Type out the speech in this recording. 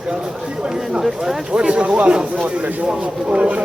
Неандертальці.